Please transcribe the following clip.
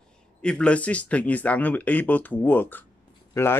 If the system is unable to work,